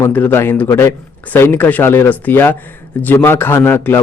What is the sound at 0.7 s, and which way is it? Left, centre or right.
A man's voice, left.